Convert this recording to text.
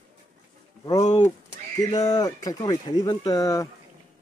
Bro, kei la khlai khao rei thai lei vâta.